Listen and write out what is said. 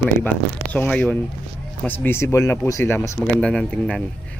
Na iba. So ngayon, mas visible na po sila, mas maganda ng tingnan.